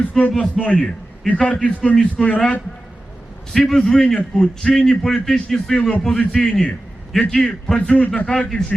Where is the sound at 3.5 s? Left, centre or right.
Centre; by 8.1 s left.